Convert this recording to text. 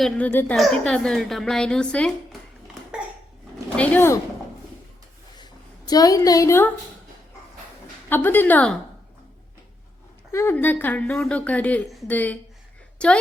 കിടന്നത് താത്തി തന്നാണ് കേട്ടോ. നമ്മളെ ഐനൂസ്, ഐനു ചോയിന്നോ? ഐനു അപ്പൊ തിന്നോ? എന്താ കണ്ണോണ്ടൊക്കെ ഒരു ഇത്. ചോയ്.